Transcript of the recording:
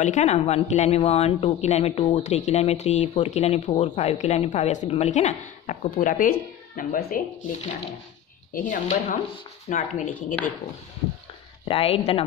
लिखा ना, 1 की लाइन में 1, 2 की लाइन में 2, 3 की लाइन में 3, 4 की लाइन में 4, 5 की लाइन में 5, ऐसे नंबर लिखे ना। आपको पूरा पेज नंबर से लिखना है। यही नंबर हम नोट में लिखेंगे। देखो, राइट the.